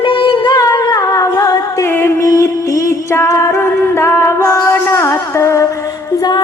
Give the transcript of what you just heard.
निघालावते मी तिच्या वृंदावनात.